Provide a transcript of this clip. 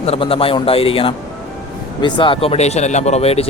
നിർബന്ധമായി ഉണ്ടായിരിക്കണം. Visa, accommodation എല്ലാം പ്രൊവൈഡ്.